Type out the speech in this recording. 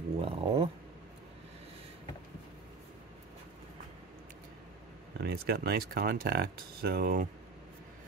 Well, I mean, it's got nice contact, so.